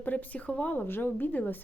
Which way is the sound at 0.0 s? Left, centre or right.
Left.